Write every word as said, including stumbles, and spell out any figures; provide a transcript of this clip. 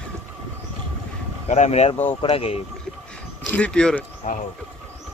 कड़ा मेरे यार, वो कड़ा गए। नहीं प्योर। आहो।